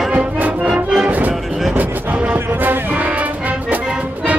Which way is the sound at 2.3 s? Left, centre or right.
Right.